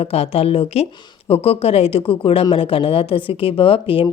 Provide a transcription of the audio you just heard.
ఖాతాల్లోకి ఒక్కొక్క రైతుకు కూడా మనకు అన్నదాత సుఖీభవ, పిఎం.